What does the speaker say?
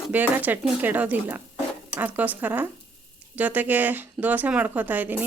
ಬೇಗ ಚಟ್ನಿ ಕೆಡೋದಿಲ್ಲ. ಅದಕ್ಕೋಸ್ಕರ ಜೊತೆಗೆ ದೋಸೆ ಮಾಡ್ಕೋತಾ ಇದ್ದೀನಿ.